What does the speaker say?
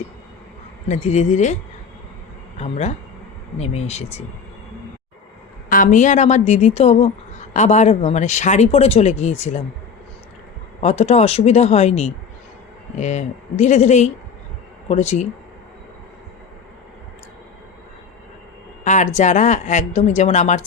মানে ধীরে ধীরে আমরা নেমে এসেছি। আমি আর আমার দিদি তো আবার মানে শাড়ি পরে চলে গিয়েছিলাম, অতটা অসুবিধা হয়নি, ধীরে ধীরেই করেছি। আর যারা একদমই, যেমন আমার।